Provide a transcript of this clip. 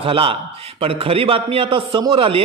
झाला. पण खरी बातमी आता समोर आली.